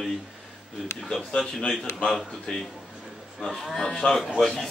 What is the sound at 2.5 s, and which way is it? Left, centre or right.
Speech, centre.